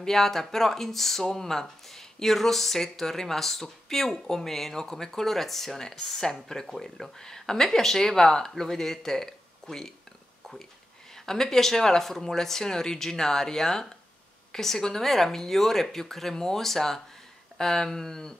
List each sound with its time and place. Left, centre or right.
0.0 s speech: centre
11.1 s speech: centre